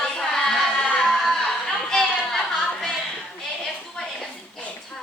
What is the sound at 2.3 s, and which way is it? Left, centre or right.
Music, centre.